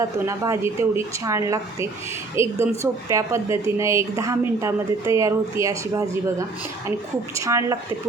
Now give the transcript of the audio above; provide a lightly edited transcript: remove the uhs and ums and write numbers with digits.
जातो ना, भाजी तेवढी छान लागते. एकदम सोप्या पद्धतीनं एक 10 मिनटामध्ये तयार होती अशी भाजी बघा आणि खूप छान लागते.